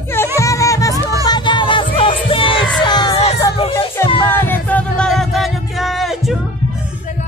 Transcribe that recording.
Que queremos, compañeras, justicia. Esa mujer que pague todo el daño que ha hecho.